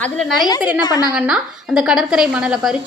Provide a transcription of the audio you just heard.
அதில் நிறைய பேர் என்ன பண்ணாங்கன்னா, அந்த கடற்கரை மணலை பறித்து.